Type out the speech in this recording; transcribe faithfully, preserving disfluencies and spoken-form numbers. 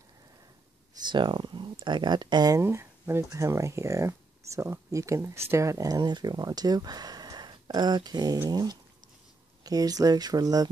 So I got N. Let me put him right here so you can stare at N if you want to. Okay. Here's lyrics for Love.